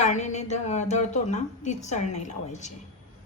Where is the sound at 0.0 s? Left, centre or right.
Left.